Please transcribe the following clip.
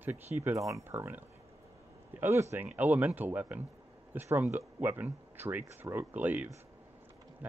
To keep it on permanently. The other thing, Elemental Weapon, is from the weapon Drakethroat Glaive.